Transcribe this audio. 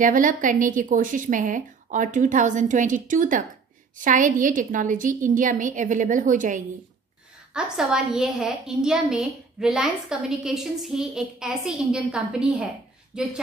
Develop करने की कोशिश में है और 2022 तक शायद ये टेक्नोलॉजी इंडिया में अवेलेबल हो जाएगी। अब सवाल ये है, इंडिया में रिलायंस कम्युनिकेशंस ही एक ऐसी इंडियन कंपनी है जो